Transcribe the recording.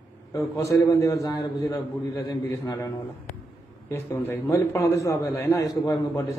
कसैले पनि त्यही भएर जानेर बुझेर बुढीलाई चाहिँ विदेश नल्याउनु होला, यस्तो हुन्छ। मैले पठाउँदैछु अब यसलाई होइन, यसको बोयफ्रेन्डको बर्थडे।